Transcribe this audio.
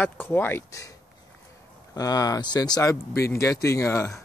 Not quite. Since I've been getting